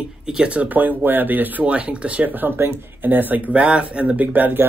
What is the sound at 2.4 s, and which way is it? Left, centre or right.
Speech, right.